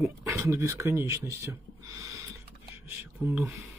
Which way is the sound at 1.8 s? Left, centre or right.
Centre.